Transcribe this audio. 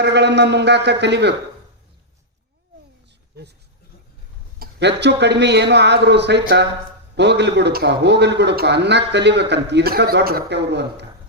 ಗಳನ್ನ ನುಂಗಾಕ ಕಲಿಬೇಕು. ಹೆಚ್ಚು ಕಡಿಮೆ ಏನೋ ಆದ್ರೂ ಸಹಿತ ಹೋಗ್ಲಿ ಬಿಡಪ್ಪ, ಹೋಗ್ಲಿ ಬಿಡಪ್ಪ ಅನ್ನಕ್ ಕಲಿಬೇಕಂತ. ಇದಕ್ಕ ದೊಡ್ಡ ಹೊಟ್ಟೆವರು ಅಂತ.